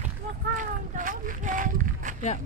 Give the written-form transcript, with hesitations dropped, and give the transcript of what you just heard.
Ja.